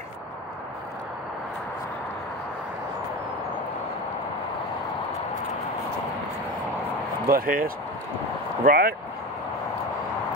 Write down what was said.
Butthead. Right?